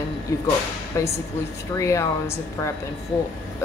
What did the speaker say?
You've got basically 3 hours of prep and